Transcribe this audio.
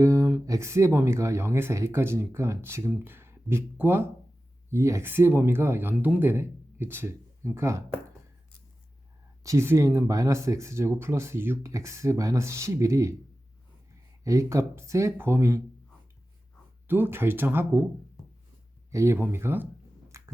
X의 범위가 0에서 a까지니까 지금 밑과 이 x의 범위가 연동되네. 그치? 그러니까 지수에 있는 마이너스 x제곱 플러스 6x 마이너스 11이 a 값의 범위도 결정하고 a의 범위가.